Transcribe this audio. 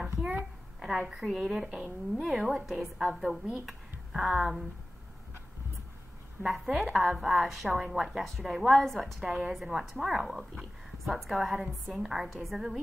Here, and I've created a new days of the week method of showing what yesterday was, what today is, and what tomorrow will be. So let's go ahead and sing our days of the week.